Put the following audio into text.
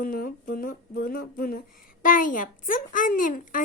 Bunu, bunu, bunu, bunu ben yaptım. Annem.